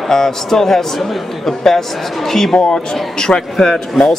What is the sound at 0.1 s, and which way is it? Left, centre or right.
A man's voice, centre.